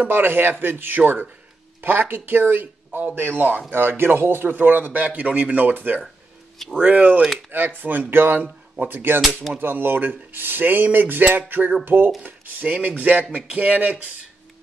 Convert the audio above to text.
About a half inch shorter. Pocket carry all day long. Get a holster, throw it on the back, you don't even know it's there. Really excellent gun. Once again, this one's unloaded. Same exact trigger pull, same exact mechanics.